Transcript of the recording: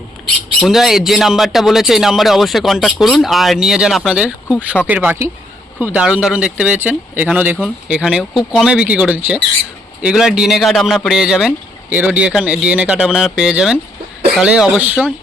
বন্ধুরা, যে নাম্বারটা বলেছে এই নাম্বারে অবশ্যই কন্ট্যাক্ট করুন আর নিয়ে যান আপনাদের খুব শখের পাখি। খুব দারুণ দারুণ দেখতে পেয়েছেন। এখানেও দেখুন, এখানেও খুব কমে বিক্রি করে দিচ্ছে। এগুলোর ডিএনএ কার্ড আপনারা পেয়ে যাবেন, এরও ডিএনএ কার্ড আপনারা পেয়ে যাবেন। তাহলে অবশ্যই।